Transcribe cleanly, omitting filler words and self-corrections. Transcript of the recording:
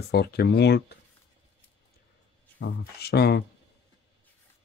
Foarte mult. Așa.